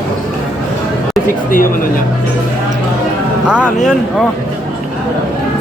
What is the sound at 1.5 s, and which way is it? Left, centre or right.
Speech, left.